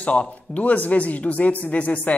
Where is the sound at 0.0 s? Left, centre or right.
Left.